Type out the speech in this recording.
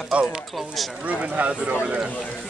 Oh, foreclosure. Ruben has it over there.